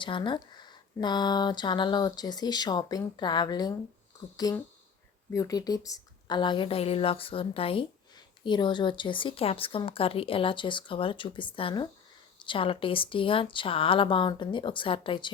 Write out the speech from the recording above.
Channel. నా ఛానల్లో వచ్చేసి shopping, travelling, cooking, beauty tips, అలాగే డైలీ వ్లాగ్స్ ఉంటాయి. ఈరోజు వచ్చేసి క్యాప్సికమ్ కర్రీ ఎలా చేసుకోవాలో చూపిస్తాను. చాలా టేస్టీగా చాలా బాగుంటుంది. ఒకసారి ట్రై చేయండి.